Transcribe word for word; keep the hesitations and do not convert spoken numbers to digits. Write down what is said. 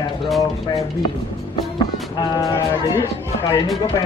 Bro Feby. Uh, jadi kali ini gue pengen